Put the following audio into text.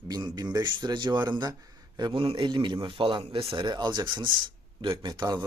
1000-1500 lira civarında. Bunun 50 milimi falan vesaire alacaksınız. Dökme tanıdığınız.